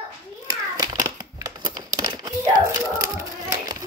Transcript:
We have no more.